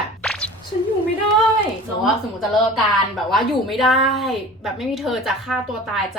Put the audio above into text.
ฉันอยู่ไม่ได้สมมติว่าสมมติจะเลิกกันแบบว่าอยู่ไม่ได้ แบบไม่มีเธอจะฆ่าตัวตายจะ